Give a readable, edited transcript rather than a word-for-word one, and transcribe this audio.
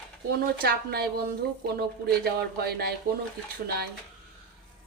কোনো চাপ নাই বন্ধু, কোনো পুড়ে যাওয়ার ভয় নাই, কোনো কিছু নাই।